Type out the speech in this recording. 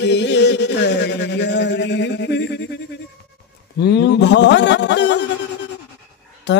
के तैयारी में। भरत।